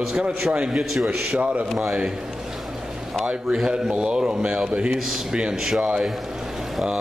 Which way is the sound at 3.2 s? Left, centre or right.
Right.